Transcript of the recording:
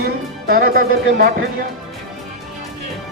তারা তাদেরকে মাঠে নিয়ে।